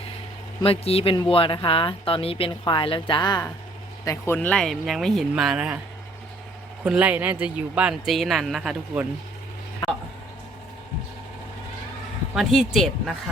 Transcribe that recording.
เมื่อกี้เป็นวัวนะคะ ตอนนี้เป็นควายแล้วจ้า แต่คนไล่ยังไม่เห็นมานะคะ คนไล่น่าจะอยู่บ้านเจนันนะคะ ทุกคน วันที่7นะคะ